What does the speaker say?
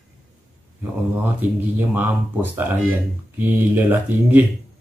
Ya Allah, tingginya mampus tak layan. Gila lah tinggi.